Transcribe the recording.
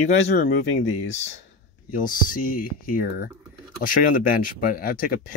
You guys are removing these. You'll see here. I'll show you on the bench, but I take a